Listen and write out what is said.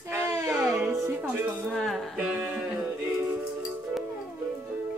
哎，喜鹏鹏啊。